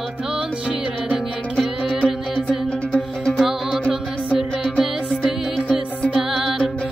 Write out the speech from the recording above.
60 чирдің кӧрінізін, алтын сӱрместіг хыстарым,